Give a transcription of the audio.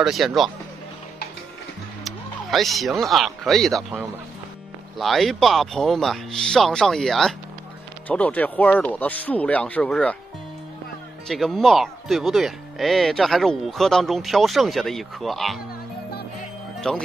的现状还行啊，可以的，朋友们，来吧，朋友们，上上眼，瞅瞅这花朵的数量是不是？这个帽对不对？哎，这还是5颗当中挑剩下的一颗啊，整体。